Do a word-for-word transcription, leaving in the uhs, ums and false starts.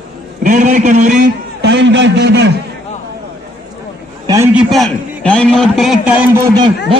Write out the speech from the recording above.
Red by Kanori, time दस दस दस। Time keeper time note करें, टाइम दो दस।